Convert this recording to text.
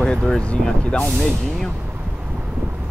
Corredorzinho aqui dá um medinho.